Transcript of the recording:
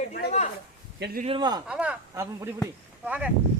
எடுத்துட்டு வருமா? ஆமா. அப்ப புடி புடி. வாங்க.